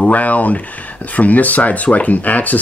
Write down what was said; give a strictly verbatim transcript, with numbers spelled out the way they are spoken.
Around from this side so I can access.